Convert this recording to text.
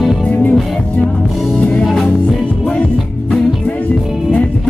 Simulation, chaotic situation, temptation.